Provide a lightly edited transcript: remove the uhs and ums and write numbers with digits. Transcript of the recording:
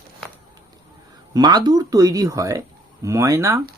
মাদুর তৈরি হয় ময়না।